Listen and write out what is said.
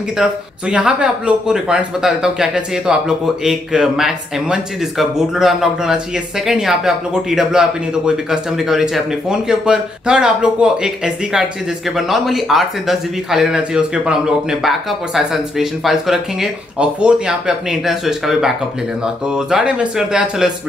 की तरफ। तो यहाँ पे आप लोग को रिक्वायरमेंट्स बता देता हूँ क्या क्या चाहिए। तो आप लोग को एक मैक्स M1 चाहिए जिसका boot loader unlocked होना चाहिए। सेकंड, यहाँ पे आप लोग को TWRP नहीं तो कोई भी कस्टम रिकवरी चाहिए अपने फोन के ऊपर। थर्ड, आप लोग को एक SD card चाहिए जिसके ऊपर नॉर्मली 8 से 10 GB खाली रहना चाहिए, उसके ऊपर हम लोग अपने बैकअप और साथ साथ इंस्टॉलेशन फाइल्स को रखेंगे। और फोर्थ, यहाँ पे अपने इंटरनल स्टोरेज का भी बैकअप ले लेना। तो ज्यादा वेस्ट करते हैं, चलो इस।